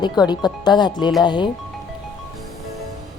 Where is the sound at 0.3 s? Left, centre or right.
Centre.